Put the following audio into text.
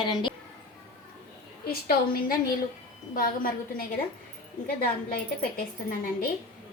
ఈ స్టవ్ మీద నీళ్ళు బాగా మరుగుతున్నాయి కదా, ఇంకా దాంట్లో అయితే పెట్టేస్తున్నానండి.